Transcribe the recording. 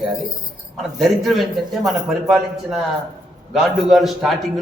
చేయాలి. మన దరిద్రం ఏంటంటే మన పరిపాలించిన గాండుగాలు స్టార్టింగ్.